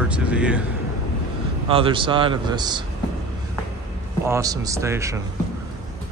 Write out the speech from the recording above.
To the other side of this awesome station.